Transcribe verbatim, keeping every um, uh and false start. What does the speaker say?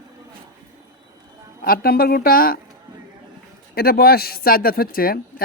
আট নম্বর গরুটা, এটা বয়স চার দাঁত হচ্ছে।